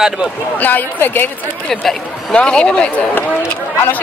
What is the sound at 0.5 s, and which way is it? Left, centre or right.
Speech, left.